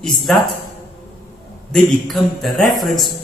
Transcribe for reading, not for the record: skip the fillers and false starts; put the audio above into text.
Is that they become the reference.